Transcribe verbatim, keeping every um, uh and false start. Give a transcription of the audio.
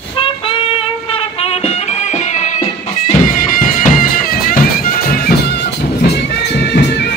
(no speech)